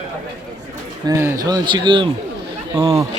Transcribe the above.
네, 저는 지금